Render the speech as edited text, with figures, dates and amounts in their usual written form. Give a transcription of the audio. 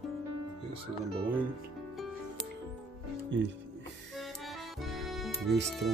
This is number one. Very strong.